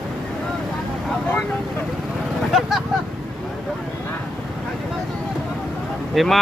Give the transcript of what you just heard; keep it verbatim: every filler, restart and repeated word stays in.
Lima.